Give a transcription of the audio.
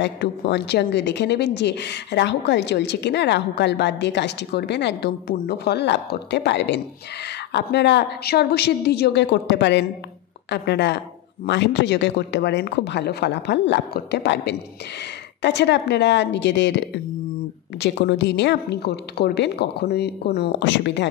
একটু পঞ্চাঙ্গে দেখে নেবেন যে রাহুকাল চলছে কিনা। রাহুকাল বাদ দিয়ে কাজটি করবেন, একদম পূর্ণ ফল লাভ করতে পারবেন। আপনারা সর্বসিদ্ধি যোগে করতে পারেন, আপনারা মাহেন্দ্র যোগে করতে পারেন, খুব ভালো ফলাফল লাভ করতে পারবেন। তাছাড়া আপনারা নিজেদের যে কোনো দিনে আপনি করবেন, কখনোই কোনো অসুবিধা।